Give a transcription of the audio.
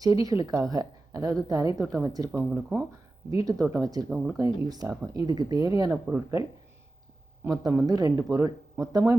செடிகளுக்காக, அதாவது தரை தோட்டம் வச்சுருப்பவங்களுக்கும் வீட்டு தோட்டம் வச்சுருக்கவங்களுக்கும் இது யூஸ் ஆகும். இதுக்கு தேவையான பொருட்கள் மொத்தம் வந்து 2 பொருள். மொத்தமாக.